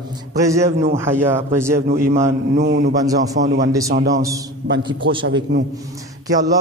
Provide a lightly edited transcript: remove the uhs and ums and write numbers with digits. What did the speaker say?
Prezerv nou haya, prezerv nou iman, nou, nou bann zanfan, nou bann desandans, bann ki pros avek nou. Ki Allah